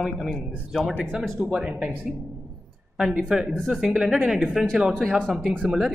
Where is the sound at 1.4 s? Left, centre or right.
Centre.